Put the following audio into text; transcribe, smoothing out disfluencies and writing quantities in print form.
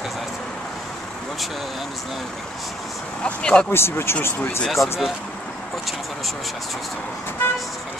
Сказать. Больше я не знаю. Как вы себя чувствуете? Я себя очень хорошо сейчас чувствую.